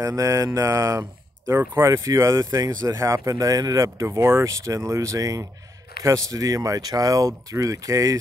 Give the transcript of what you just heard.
And then there were quite a few other things that happened. I ended up divorced and losing custody of my child through the case.